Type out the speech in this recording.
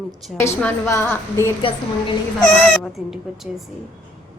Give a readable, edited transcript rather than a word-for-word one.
ఇచ్చాము. ఆయుష్మాన్ భవ, దీర్ఘ సుమంగళి భవ. తర్వాత ఇంటికి వచ్చేసి.